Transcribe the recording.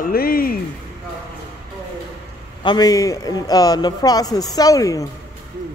Leave. I mean, naproxen sodium.